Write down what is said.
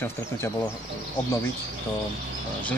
Stretnutia bolo obnoviť to.